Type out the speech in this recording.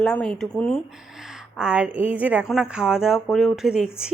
এইটুকুনি। আর এই যে দেখো না, খাওয়া দাওয়া করে উঠে দেখছি।